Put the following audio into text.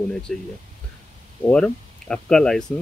होने चाहिए और आपका लाइसेंस।